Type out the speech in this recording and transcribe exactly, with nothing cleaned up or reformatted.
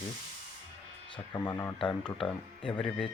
చక్కగా మనం time to time every week.